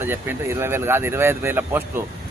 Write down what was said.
చెప్పిండ్రు. 20,000 కాదు, 25,000 పోస్టులు.